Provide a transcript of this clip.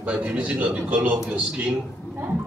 By the reason of the color of your skin.